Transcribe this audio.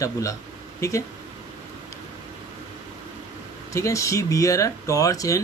Tabula, ठीक है, ठीक है। She bear a torch and